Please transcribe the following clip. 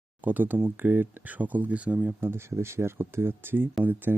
কততম গ্রেড, সকল কিছু আমি আপনাদের সাথে শেয়ার করতে যাচ্ছি। আমাদের চ্যানেল।